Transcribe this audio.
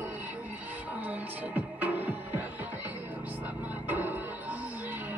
From the front to the back, grab my hips, slap my ass.